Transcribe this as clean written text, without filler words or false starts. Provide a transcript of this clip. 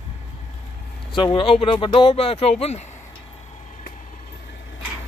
So we'll open up a door back open.